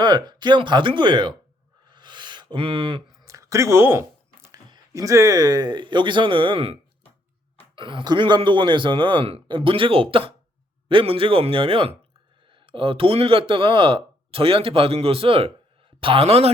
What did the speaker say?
그냥 받은 거예요. 그리고 이제 여기서는 금융감독원에서는 문제가 없다. 왜 문제가 없냐면 돈을 갖다가 저희한테 받은 것을 반환할